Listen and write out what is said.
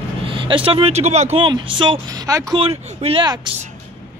It's time for me to go back home so I could relax.